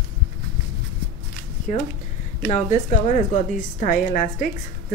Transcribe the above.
Here. Now this cover has got these thigh elastics.